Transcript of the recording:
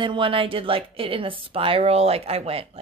Then when I did like it in a spiral, like I went